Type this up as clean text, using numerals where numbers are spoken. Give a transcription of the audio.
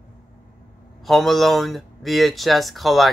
Home Alone VHS collection.